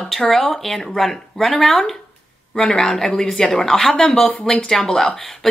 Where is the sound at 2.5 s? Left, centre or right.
Left.